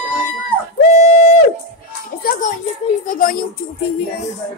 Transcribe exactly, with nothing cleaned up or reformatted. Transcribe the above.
Woo! Jest to goni, ktoś dogonił pił, pił.